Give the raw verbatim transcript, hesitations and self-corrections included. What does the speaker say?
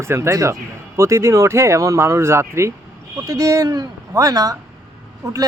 করছেন, তাই তো? জি, জি। প্রতিদিন ওঠে এমন মানুষ যাত্রী? প্রতিদিন হয় না, উঠলে।